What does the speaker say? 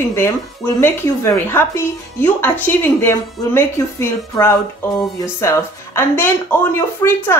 Them will make you very happy. You achieving them will make you feel proud of yourself. And then on your free time,